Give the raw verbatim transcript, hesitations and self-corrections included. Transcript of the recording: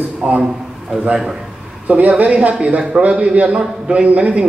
On Alzheimer. So we are very happy that probably we are not doing many things.